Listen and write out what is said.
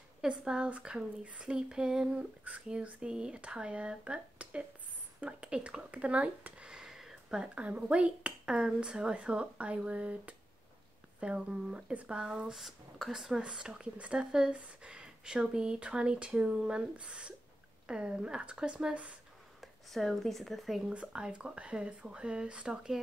Isabel's currently sleeping, excuse the attire, but it's like 8 o'clock in the night, but I'm awake, and so I thought I would film Isabel's Christmas stocking stuffers. She'll be 22 months at Christmas, so these are the things I've got her for her stocking.